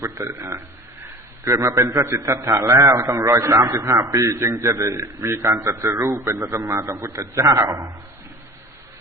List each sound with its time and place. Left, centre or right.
0.0 s a man's voice: right
1.5 s a man's voice: right
6.3 s a man's voice: right
6.7 s a man's voice: right